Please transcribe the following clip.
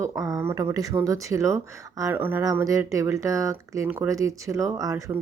মোটামুটি সুন্দর ছিল। আর ওনারা আমাদের টেবিলটা ক্লিন করে দিচ্ছিল আর সুন্দর।